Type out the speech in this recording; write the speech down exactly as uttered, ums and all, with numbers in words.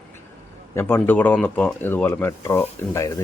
ഞാൻ പണ്ട് ഇവിടെ വന്നപ്പോൾ ഇതുപോലെ മെട്രോ ഉണ്ടായിരുന്നില്ല.